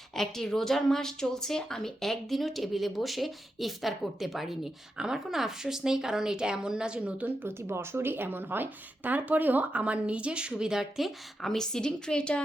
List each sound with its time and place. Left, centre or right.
0.2 s a woman's voice: centre
7.4 s a woman's voice: right; by 11.5 s centre
11.5 s a woman's voice: centre